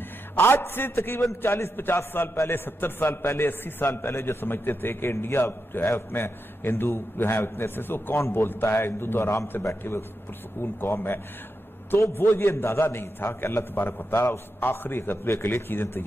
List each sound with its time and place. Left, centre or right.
0.4 s a man's voice: left
10.6 s a man's voice: left
14.1 s a man's voice: left
14.6 s a man's voice: left